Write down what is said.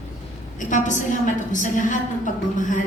Nagpapasalamat ako sa lahat ng pagmamahal.